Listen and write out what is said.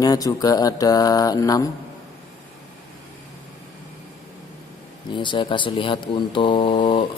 Juga ada 6. Ini saya kasih lihat untuk